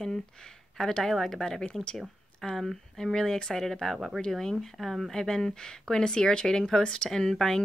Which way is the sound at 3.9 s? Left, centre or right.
Centre.